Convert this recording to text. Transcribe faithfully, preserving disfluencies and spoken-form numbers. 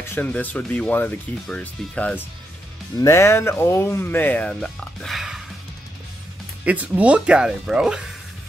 This would be one of the keepers because, man, oh man, it's, look at it, bro.